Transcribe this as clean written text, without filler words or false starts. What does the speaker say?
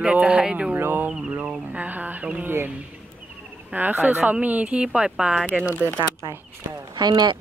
เดี๋ยวจะให้ดู ลมลม นะคะ ลมเย็น นะคือเขามีที่ปล่อยปลาเดี๋ยวหนูเดินตามไป ให้แม่